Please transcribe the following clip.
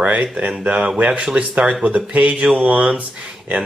Right? And we actually start with the page of wands, and